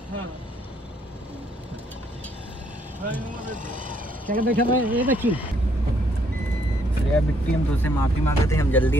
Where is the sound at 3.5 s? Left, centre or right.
Right.